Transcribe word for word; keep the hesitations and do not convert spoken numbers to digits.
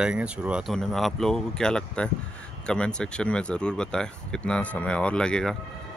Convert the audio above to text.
जाएंगे शुरुआत होने में। आप लोगों को क्या लगता है कमेंट सेक्शन में ज़रूर बताएं, कितना समय और लगेगा।